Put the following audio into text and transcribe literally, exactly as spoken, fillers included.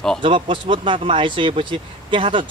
जब पशुपतिनाथमा आइसकेपछि त्यहाँ त।